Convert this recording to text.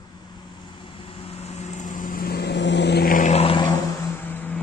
(no speech)